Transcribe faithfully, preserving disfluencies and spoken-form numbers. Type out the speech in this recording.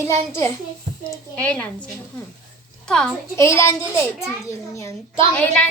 Eğlence. Eğlence. Hı. Tamam. Eğlenceli eğitim diyelim yani. Tam Eğlence.